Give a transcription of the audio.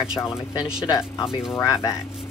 All right, y'all, let me finish it up. I'll be right back.